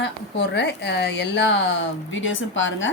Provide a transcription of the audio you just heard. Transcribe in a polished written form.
போடுற எல்லா வீடியோஸும் பாருங்கள்.